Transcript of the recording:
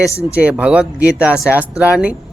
ఉపదేశించే భగవద్గీత శాస్త్రాన్ని.